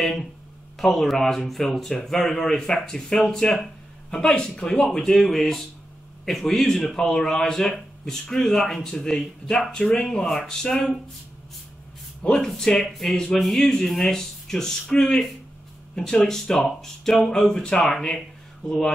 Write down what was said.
In polarising filter, very, very effective filter. And basically what we do is, if we're using a polariser, we screw that into the adapter ring like so. A little tip is, when you're using this, just screw it until it stops. Don't over tighten it, otherwise